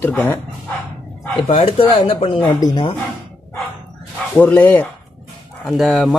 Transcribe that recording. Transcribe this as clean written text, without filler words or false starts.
கொடுத்துருக்கேன். இப்போ அடுத்ததாக என்ன பண்ணுங்க அப்படின்னா, ஒரு லேயர் அந்த.